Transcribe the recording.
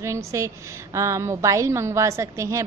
से मोबाइल मंगवा सकते हैं।